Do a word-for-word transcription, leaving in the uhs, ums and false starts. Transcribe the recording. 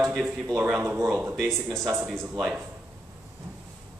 To give people around the world the basic necessities of life.